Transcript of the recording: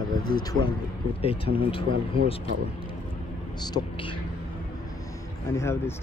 Have a V12 with 812 horsepower stock, and you have this.